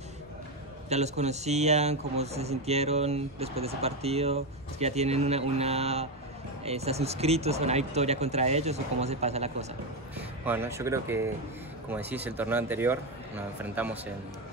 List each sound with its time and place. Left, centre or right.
0.8 s speech: right
10.1 s speech: centre